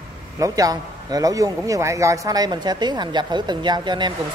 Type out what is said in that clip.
Lỗ tròn rồi lỗ vuông cũng như vậy. Rồi sau đây mình sẽ tiến hành dập thử từng dao cho anh em cùng.